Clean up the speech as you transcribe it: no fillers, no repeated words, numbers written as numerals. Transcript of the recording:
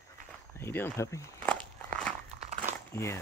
How you doing, puppy? Yeah.